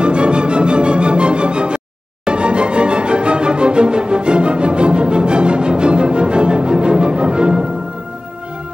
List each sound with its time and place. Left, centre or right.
0.0 s music: right